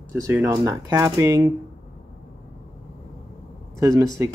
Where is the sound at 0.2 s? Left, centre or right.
Centre.